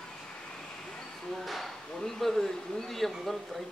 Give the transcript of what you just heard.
So 9 இந்திய முதல் திரை.